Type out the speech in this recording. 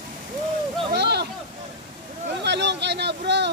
Bro! Tumalong ka na, bro!